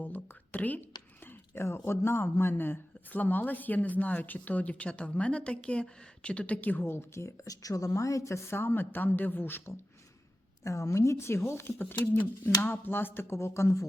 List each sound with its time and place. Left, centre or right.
0.5 s a sound: left
1.6 s speech: left
6.8 s speech: left
7.4 s a woman's voice: left
10.6 s a woman's voice: left